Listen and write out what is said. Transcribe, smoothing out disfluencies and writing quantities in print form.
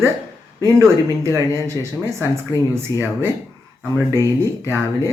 വീണ്ടും 1 മിനിറ്റ് കഴിഞ്ഞതിന് ശേഷമേ സൺസ്ക്രീൻ യൂസ് ചെയ്യാവേ. നമ്മൾ ഡെയിലി രാവിലെ.